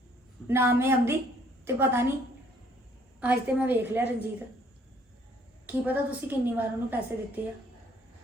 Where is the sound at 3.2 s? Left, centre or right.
Centre.